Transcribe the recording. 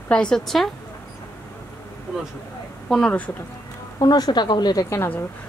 Price হচ্ছে 1500 টাকা। 1500 টাকা হলে এটা কেনা যাবে।